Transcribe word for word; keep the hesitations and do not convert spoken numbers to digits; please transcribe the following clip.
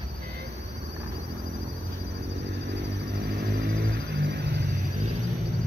(no speech)